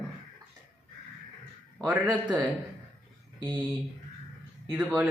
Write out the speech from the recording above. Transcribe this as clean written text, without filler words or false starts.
ഒരിടത്ത് ഇതുപോലെ.